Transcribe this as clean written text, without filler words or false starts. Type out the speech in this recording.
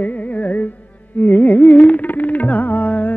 नीला।